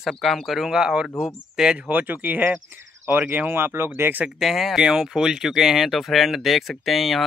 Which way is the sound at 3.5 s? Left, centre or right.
Right.